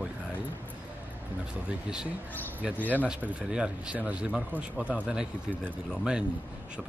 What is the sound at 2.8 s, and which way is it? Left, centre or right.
Speech, left.